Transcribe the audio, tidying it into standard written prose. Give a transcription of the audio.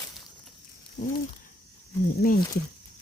โอ้ แม่งกิน